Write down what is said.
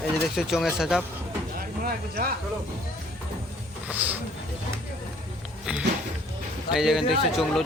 এই যে দেখছো চোঙের সেট। এই যেখানে দেখছো চোঙ।